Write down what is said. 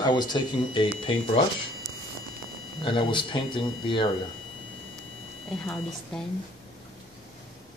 I was taking a paintbrush and I was painting the area. And how distance?